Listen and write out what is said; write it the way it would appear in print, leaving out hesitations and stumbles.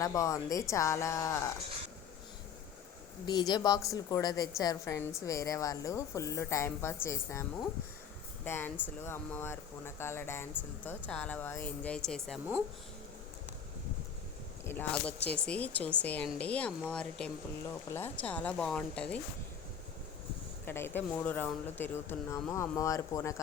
బాగుంది. చాలా డీజే బాక్సులు కూడా తెచ్చారు ఫ్రెండ్స్ వేరే వాళ్ళు. Full time pass చేసాము. డ్యాన్సులు, అమ్మవారి పూనకాల డ్యాన్సులతో చాలా బాగా ఎంజాయ్ చేసాము. ఇలాగొచ్చేసి చూసేయండి అమ్మవారి టెంపుల్ లోపల చాలా బాగుంటుంది. ఇక్కడైతే 3 రౌండ్లు తిరుగుతున్నాము అమ్మవారి పూనకాల.